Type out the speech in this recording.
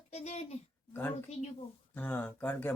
દે ને, મોડું થઈ ગયું બહુ. હા, કારણ કે.